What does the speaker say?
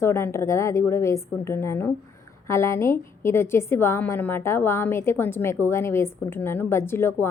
Soda అంటారు కదా, అది కూడా వేసుకుంటున్నాను. అలానే ఇది వచ్చేసి వామ్ అనమాట. వామ్ అయితే కొంచెం ఎక్కువగానే వేసుకుంటున్నాను. బజ్జీలోకి.